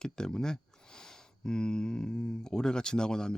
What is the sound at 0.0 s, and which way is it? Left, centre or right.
Speech, centre.